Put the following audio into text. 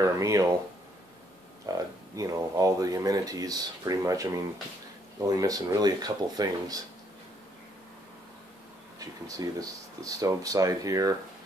Jaramillo, you know, all the amenities pretty much. I mean, only missing really a couple things. But you can see this, the stove side here.